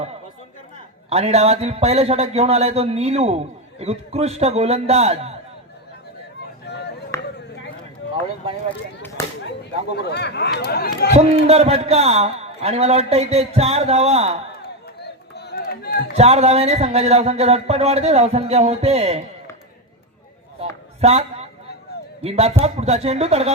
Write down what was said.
आणि डावातील पहिलं षटक घेऊन आलाय तो नीलू, एक उत्कृष्ट गोलंदाज. सुंदर फटका आणि मला वाटतं इथे 4 धावा, 4 धाव्याने संघाची धावसंख्या झटपट वाढते. धावसंख्या होते 7, बिनबाद 7. पुढचा चेंडू तडका.